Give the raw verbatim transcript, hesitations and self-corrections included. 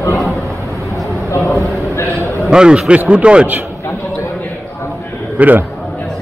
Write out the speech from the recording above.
Na, du sprichst gut Deutsch. Bitte.